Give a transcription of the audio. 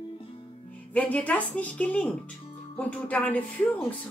Wenn dir das nicht gelingt und du deine Führungsrolle